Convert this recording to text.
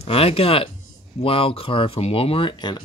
I got Wild Card from Walmart, and